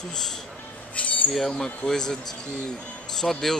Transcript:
Que é uma coisa de que só Deus.